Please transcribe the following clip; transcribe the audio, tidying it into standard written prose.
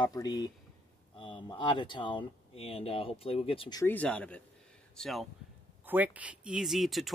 Property out of town, and hopefully we'll get some trees out of it. So, quick, easy tutorial.